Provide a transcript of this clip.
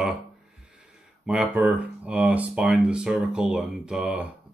My upper spine, the cervical and